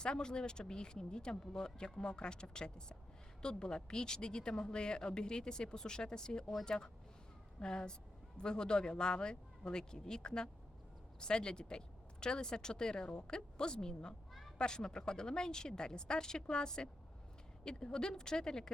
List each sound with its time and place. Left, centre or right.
0.0 s a woman's voice: centre